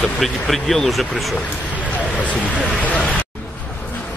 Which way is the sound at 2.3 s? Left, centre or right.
Left.